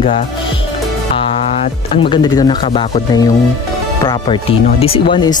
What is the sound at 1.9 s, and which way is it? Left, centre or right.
Speech, centre.